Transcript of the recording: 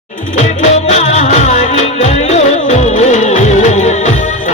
એ ગોગા હારી ગયો છું.